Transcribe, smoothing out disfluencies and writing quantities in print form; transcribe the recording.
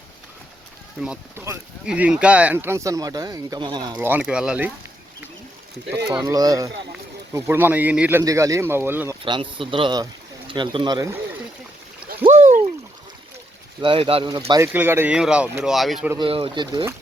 మొత్తం ఇది ఇంకా ఎంట్రన్స్ అనమాట. ఇంకా మనం లోనికి వెళ్ళాలి. ఇంకా కొండలో ఇప్పుడు మనం ఈ నీటిలో దిగాలి. మా వాళ్ళు ఫ్రెండ్స్ ఇద్దరు వెళ్తున్నారు. ఇలా దాని మీద బైకులు కూడా ఏం రావు, మీరు ఆవేశపడిపోయి వచ్చేద్దు.